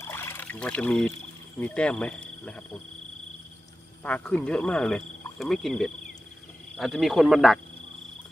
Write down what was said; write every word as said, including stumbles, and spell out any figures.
ดูว่าจะมีมีแต้มไหมนะครับผม ปลาขึ้นเยอะมากเลยแต่ไม่กินเบ็ด อาจจะมีคนมาดัก